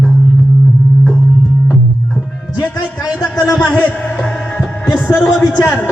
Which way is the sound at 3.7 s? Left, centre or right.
Left.